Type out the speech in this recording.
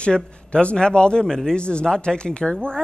Doesn't have all the amenities, is not taken care of. Wherever.